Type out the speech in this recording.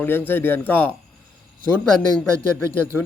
เลี้ยงไส้เดือนก็ 08187870